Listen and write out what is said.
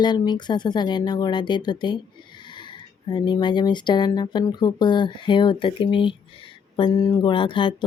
Mix असं सगळ्यांना गोळा देत होते. आणि माझ्या मिस्टरांना पण खूप हे होतं की मी पण गोळा खातो.